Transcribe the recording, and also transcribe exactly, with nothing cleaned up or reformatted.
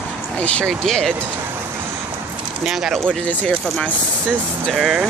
I sure did. Now I gotta order this here for my sister.